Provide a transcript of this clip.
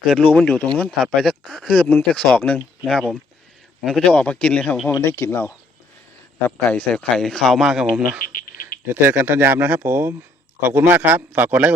เกิดรูมันอยู่ตรงนั้นถัดไปสักคืบหนึ่งสักศอกหนึ่งนะครับผม มันก็จะออกมากินเลยครับเพราะมันได้กลิ่นเรา ครับไก่ใส่ไข่คาวมากครับผมเนาะ เดี๋ยวเจอกันตอนยามนะครับผม ขอบคุณมากครับ ฝากกดไลค์.